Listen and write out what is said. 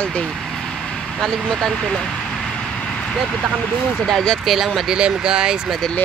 Day. Nalimutan ko na. Yan, punta kami doon sa dagat. Kailang madilim, guys. Madilim.